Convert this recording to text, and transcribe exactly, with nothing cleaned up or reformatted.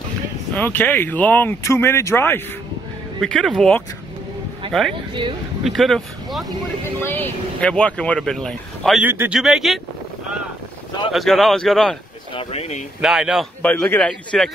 Okay, long two-minute drive. We could have walked, right? I told you. We could have. Walking would have been lame. Yeah, walking would have been lame. Are you? Did you make it? Uh, What's going on? What's going on? It's not raining. No, I know. But look at that. You see that?